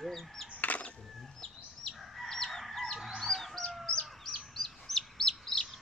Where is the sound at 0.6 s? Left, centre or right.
Left.